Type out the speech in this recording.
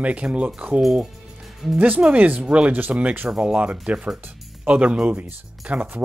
Make him look cool. This movie is really just a mixture of a lot of different other movies kind of